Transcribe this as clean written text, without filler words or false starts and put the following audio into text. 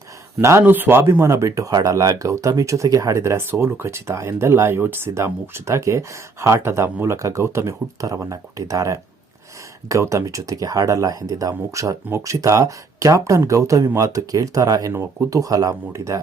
ನಾನು ಸ್ವಾಭಿಮಾನ ಬಿಟ್ಟು ಹಾಡಲ್ಲ, ಗೌತಮಿ ಜೊತೆಗೆ ಹಾಡಿದರೆ ಸೋಲು ಖಚಿತ ಎಂದೆಲ್ಲ ಯೋಚಿಸಿದ ಮೋಕ್ಷಿತಾಗೆ ಆಟದ ಮೂಲಕ ಗೌತಮಿ ಉತ್ತರವನ್ನ ಕೊಟ್ಟಿದ್ದಾರೆ. ಗೌತಮಿ ಜೊತೆಗೆ ಹಾಡಲ್ಲ ಎಂದಿದ್ದ ಮೋಕ್ಷಿತಾ ಕ್ಯಾಪ್ಟನ್ ಗೌತಮಿ ಮಾತು ಕೇಳ್ತಾರಾ ಎನ್ನುವ ಕುತೂಹಲ ಮೂಡಿದೆ.